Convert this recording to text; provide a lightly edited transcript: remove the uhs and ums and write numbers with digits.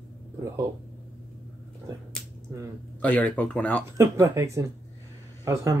Put a hole. Oh, you already poked one out? By accident. I was